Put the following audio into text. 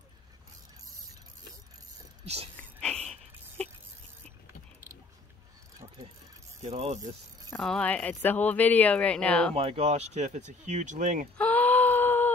Okay, get all of this. Oh, it's the whole video right now. Oh my gosh, Tiff, it's a huge ling. Oh.